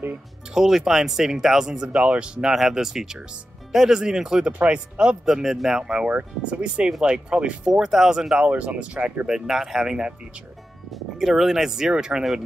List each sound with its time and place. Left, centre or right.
0.6 s speech: centre
1.9 s speech: right
2.5 s speech: centre
4.5 s speech: right
5.2 s speech: centre
7.7 s speech: centre
8.5 s speech: right
9.5 s speech: centre
10.9 s speech: centre